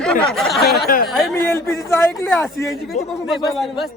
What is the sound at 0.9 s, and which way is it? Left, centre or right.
Speech, left.